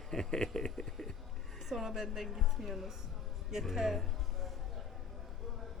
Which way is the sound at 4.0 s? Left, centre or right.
Centre.